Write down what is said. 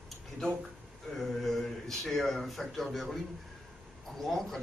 Et donc, c'est un facteur de ruine courant quand